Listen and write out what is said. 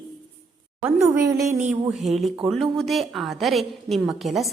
ಒಂದು ವೇಳೆ ನೀವು ಹೇಳಿಕೊಳ್ಳುವುದೇ ಆದರೆ ನಿಮ್ಮ ಕೆಲಸ.